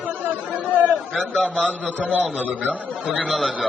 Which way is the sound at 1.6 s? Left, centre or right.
Right.